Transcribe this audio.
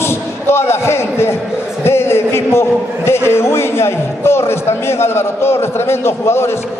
Toda la gente del equipo de Wiñay, Torres también, Álvaro Torres, tremendos jugadores.